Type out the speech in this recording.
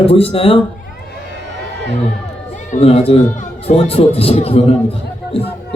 보이시나요? 네, 오늘 아주 좋은 추억 되시길 바랍니다.